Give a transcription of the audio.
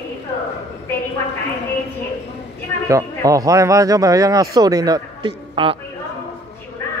哦，花莲发就没有让他树林的第二。